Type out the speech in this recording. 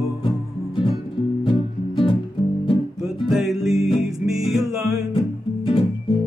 But they leave me alone.